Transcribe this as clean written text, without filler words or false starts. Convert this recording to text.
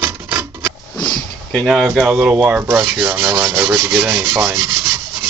Okay, now I've got a little wire brush here I'm going to run over to get any fine.